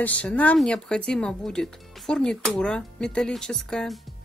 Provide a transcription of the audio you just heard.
Дальше нам необходима будет фурнитура металлическая.